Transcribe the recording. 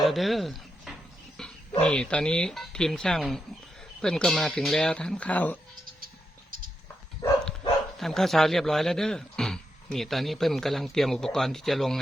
แล้วเด้อ นี่ตอนนี้ทีมช่างเพื่อนก็มาถึงแล้วทานข้าวเช้าเรียบร้อยแล้วเด้อ นี่ตอนนี้เพื่อนกำลังเตรียมอุปกรณ์ที่จะลง